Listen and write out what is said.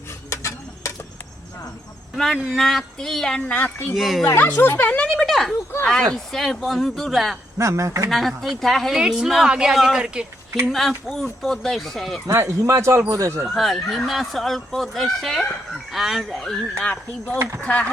আমার নাতি আর নাতি বউ। ना, शूज पहनना नहीं बेटा। আইসে বন্ধুরা। ना, मैं নাতি থাহে प्लेट्स लो आगे आगे करके। হিমাপুর প্রদেশে। না, হিমাচল প্রদেশে। হয়, হিমাচল প্রদেশে। আর এই নাতি বউ থাহে।